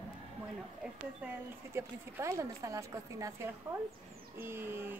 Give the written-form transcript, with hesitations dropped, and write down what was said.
Bueno, este es el sitio principal donde están las cocinas y el hall y